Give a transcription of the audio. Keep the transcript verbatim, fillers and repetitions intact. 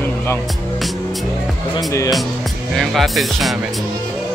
Yun lang. Pero hindi yan. Yan yung cottage namin.